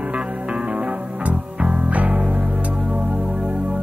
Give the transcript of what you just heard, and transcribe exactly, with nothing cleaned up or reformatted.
(no speech)